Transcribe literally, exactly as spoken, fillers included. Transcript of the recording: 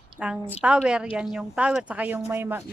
Ang tower, yan yung tower, saka yung may